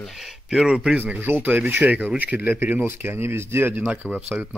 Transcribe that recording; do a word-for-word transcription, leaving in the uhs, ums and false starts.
Первый признак — желтая обечайка, ручки для переноски, они везде одинаковые абсолютно.